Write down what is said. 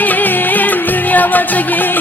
Yavacı.